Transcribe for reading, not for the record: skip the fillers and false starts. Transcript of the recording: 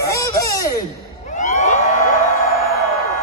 Heaven!